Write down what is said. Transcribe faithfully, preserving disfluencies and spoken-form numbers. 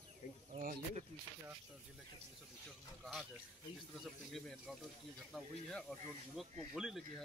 ये तिनसुकिया जिले के पुलिस अधीक्षक ने कहा है, जिस तरह से पिंगरी में एनकाउंटर की घटना हुई है और जो युवक को गोली लगी है।